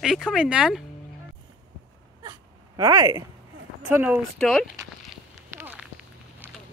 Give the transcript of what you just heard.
Are you coming then? Right, tunnel's done.